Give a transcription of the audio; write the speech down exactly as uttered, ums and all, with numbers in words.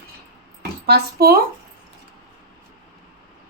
పసుపు.